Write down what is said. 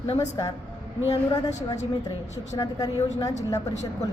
नमस्कार, मी अनुराधा शिवाजी म्हेत्रे, शिक्षणाधिकारी योजना, जिल्हा परिषद कोल्हापूर.